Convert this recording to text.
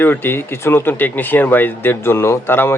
ভিডিওটি কিছু নতুন টেকনিশিয়ান ভাইদের জন্য, তারা।